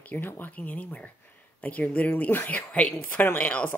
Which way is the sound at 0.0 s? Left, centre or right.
Left.